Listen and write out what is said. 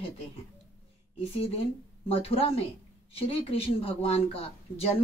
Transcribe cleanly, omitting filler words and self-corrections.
कहते हैं। इसी दिन मथुरा में श्री कृष्ण भगवान का जन्म।